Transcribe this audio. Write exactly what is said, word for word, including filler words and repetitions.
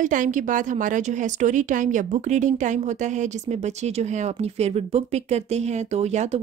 Time के बाद हमारा जो है स्टोरी टाइम या book reading time होता है, जिसमें बच्चे जो हैं अपनी favourite book pick करते हैं। तो या तो।